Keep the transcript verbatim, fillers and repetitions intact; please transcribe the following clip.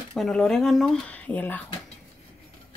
Bueno, el orégano y el ajo.